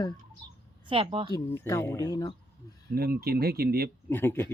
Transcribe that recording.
แซ่บบ่ กินเก่าเด้เนาะ หนึ่งกินให้กินดิบ